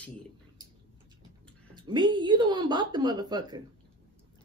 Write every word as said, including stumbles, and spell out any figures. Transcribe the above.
Shit. Me, you the one bought the motherfucker.